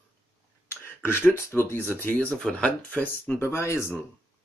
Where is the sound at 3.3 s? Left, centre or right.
Left.